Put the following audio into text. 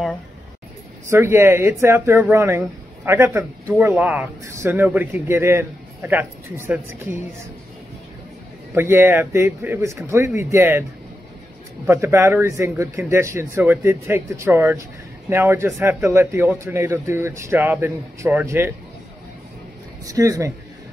So yeah, it's out there running. I got the door locked so nobody can get in. I got two sets of keys. But yeah, it was completely dead. But the battery's in good condition, so it did take the charge. Now I just have to let the alternator do its job and charge it. Excuse me.